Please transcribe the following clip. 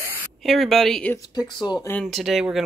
Hey everybody, it's Pixel, and today we're going